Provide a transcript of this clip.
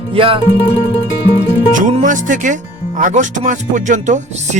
ইয়া June মাস থেকে August মাস পর্যন্ত।